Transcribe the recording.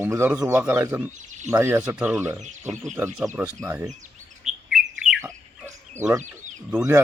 उमेदवारच उभा करायचा नाही असं ठरवलं तर तो त्यांचा प्रश्न आहे. उलट दोन्ही.